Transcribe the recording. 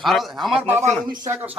আমার বাবা 1900 একর।